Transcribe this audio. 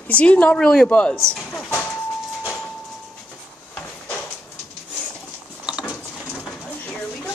Is he not really a buzz? Here we go.